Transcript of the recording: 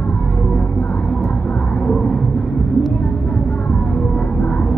Давай, давай, не отставай, давай.